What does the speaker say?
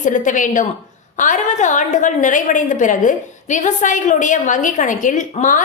செலுத்த வேண்டும். 60 ஆண்டுகள் நிறைவடைந்த பிறகு விவசாயிகளுடைய வங்கிக் கணக்கில்.